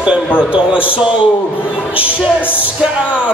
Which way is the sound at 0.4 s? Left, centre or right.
Centre.